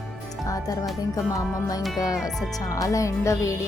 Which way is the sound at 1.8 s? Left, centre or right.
Centre.